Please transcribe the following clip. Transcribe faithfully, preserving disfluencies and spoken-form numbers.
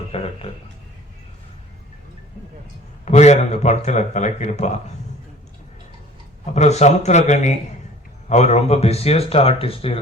Character. பூயார் அந்த படத்தில் கலக்கியிருப்பான். அப்புறம் சமுத்திரகனி, அவர் ரொம்ப பிஸியஸ்ட் ஆர்டிஸ்ட்.